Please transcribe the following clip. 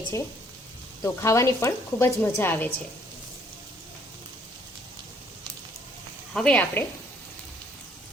છે, તો ખાવાની પણ ખૂબ જ મજા આવે છે. હવે આપણે